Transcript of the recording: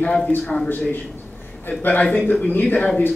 Have these conversations. But I think that we need to have these